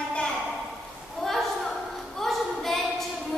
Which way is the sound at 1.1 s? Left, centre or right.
Centre.